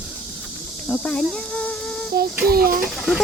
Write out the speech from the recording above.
오빠 안녕.